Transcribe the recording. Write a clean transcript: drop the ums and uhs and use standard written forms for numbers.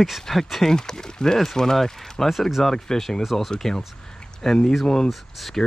Expecting this when I said exotic fishing, this also counts. And these ones scared.